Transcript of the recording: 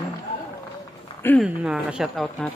Mga ka-shoutout natin.